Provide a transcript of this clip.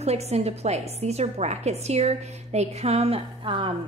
Clicks into place. These are brackets here. They come